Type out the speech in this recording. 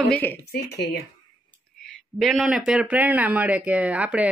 શીખે. બહેનોને પ્રેરણા મળે કે આપણે.